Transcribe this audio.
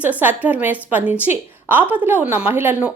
సత్వరమే స్పందించి ఆపదలో ఉన్న మహిళలను